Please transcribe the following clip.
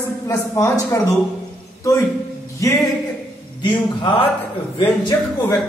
Plus 5 कर दो तो ये एक द्विघात व्यंजक को व्यक्त।